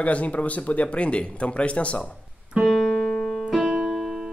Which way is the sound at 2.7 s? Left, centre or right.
Centre.